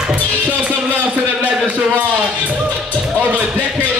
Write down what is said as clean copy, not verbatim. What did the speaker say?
Show some love to the legend Sherrod. Over a decade.